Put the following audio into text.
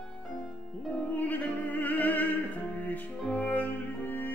Unglückliche.